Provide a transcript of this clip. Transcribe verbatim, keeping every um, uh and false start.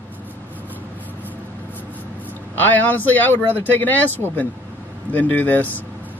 I honestly, I would rather take an ass whooping than do this.